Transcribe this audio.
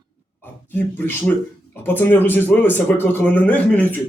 А ті прийшли, а пацани розізлилися, викликали на них міліцію.